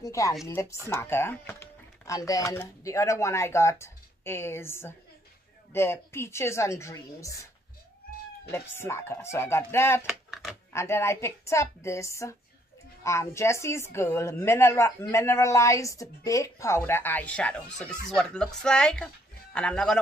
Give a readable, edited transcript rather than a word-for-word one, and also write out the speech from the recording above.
Candy Lipsmacker. And then the other one I got is the Peaches and Dreams Lip Smacker. So I got that. And then I picked up this Jessie's Girl Mineralized Bake Powder Eyeshadow. So this is what it looks like. And I'm not going to